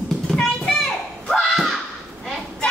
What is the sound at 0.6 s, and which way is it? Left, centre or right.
Children playing, centre.